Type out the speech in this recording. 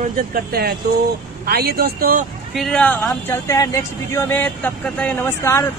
मनोरंजन करते हैं। तो आइए दोस्तों, फिर हम चलते हैं नेक्स्ट वीडियो में। तब करते हैं नमस्कार।